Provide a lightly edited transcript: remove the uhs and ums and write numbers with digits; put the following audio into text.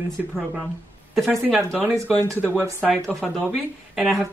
Program. The first thing I've done is going to the website of Adobe, and I have